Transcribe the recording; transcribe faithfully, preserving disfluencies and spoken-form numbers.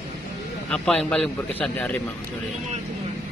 Apa yang paling berkesan di Arema, Mas Surya?